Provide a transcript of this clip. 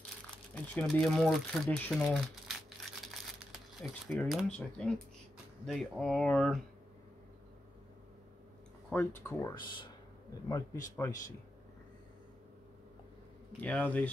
It's gonna be a more traditional experience, I think. They are quite coarse. It might be spicy. Yeah, they